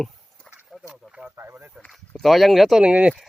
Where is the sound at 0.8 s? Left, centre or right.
Centre.